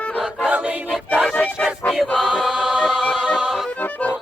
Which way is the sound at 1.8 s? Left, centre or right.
Left.